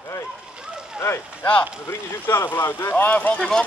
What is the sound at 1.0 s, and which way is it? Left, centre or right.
Speech, left.